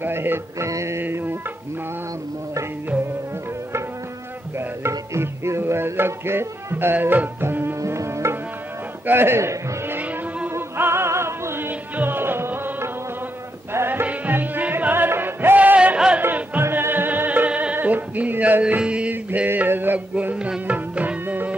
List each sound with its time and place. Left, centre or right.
0.0 s music: right
1.0 s music: right
4.6 s music: right
7.8 s tabla: right
9.0 s a man's voice: right
9.9 s vehicle: centre
10.5 s music: right
17.7 s male singing: right